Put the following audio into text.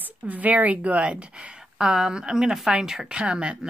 Very good. I'm going to find her comment in